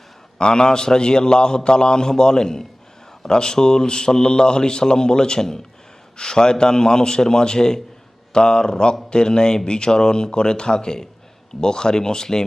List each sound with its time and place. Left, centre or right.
0.3 s speech: left